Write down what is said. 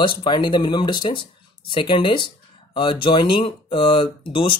First, finding the minimum distance. Second is joining those